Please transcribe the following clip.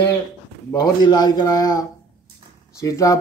बहुत इलाज कराया। सीता।